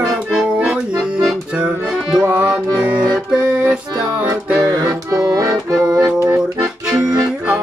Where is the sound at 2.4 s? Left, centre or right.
Centre.